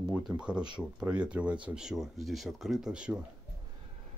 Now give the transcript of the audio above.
Будет им хорошо. Проветривается все. Здесь открыто все.